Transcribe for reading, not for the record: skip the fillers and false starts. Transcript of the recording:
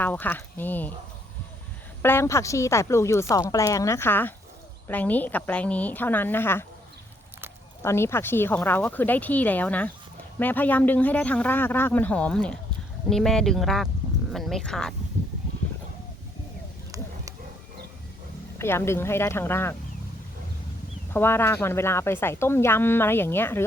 เราค่ะ นี่ แปลงผักชีแต่ปลูกอยู่2แปลงนะคะ แปลงนี้กับแปลงนี้เท่านั้นนะคะ ตอนนี้ผักชีของเราก็คือได้ที่แล้วนะ แม่พยายามดึงให้ได้ทั้งรากรากมันหอมเนี่ยนี่แม่ดึงรากมันไม่ขาด พยายามดึงให้ได้ทั้งราก เพราะว่ารากมันเวลาไปใส่ต้มยำอะไรอย่างเงี้ยหรือ